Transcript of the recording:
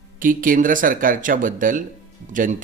की केंद्र सरकारच्याबद्दल जनते.